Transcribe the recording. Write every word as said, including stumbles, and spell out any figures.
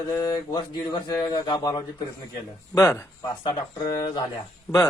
एक वर्ष दीड वर्ष गाव बालाचे प्रयत्न केलं. बर. पाच सहा डॉक्टर झाल्या. बर.